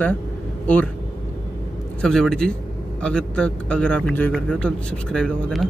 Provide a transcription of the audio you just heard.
है। और सबसे बड़ी चीज़, अगर आप इंजॉय कर रहे हो तो सब्सक्राइब दबा देना।